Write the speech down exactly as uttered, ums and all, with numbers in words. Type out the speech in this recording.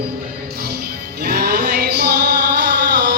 นายมอ